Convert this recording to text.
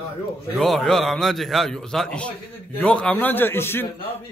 Yok yok Amranca ya yok, zaten yok Amranca işin.